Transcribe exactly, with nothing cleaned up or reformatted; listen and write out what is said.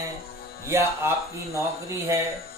या आपकी नौकरी है।